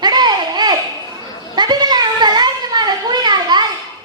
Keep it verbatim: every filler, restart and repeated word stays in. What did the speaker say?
நடுவர்களே, நபிகள் நாயகம் ஸல்லல்லாஹு அலைஹி வஸல்லம் அவர்கள் கூறினார்கள்.